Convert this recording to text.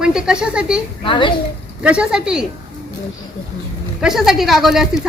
पण ते कशासाठी, कशासाठी, कशासाठी रागवले असतील?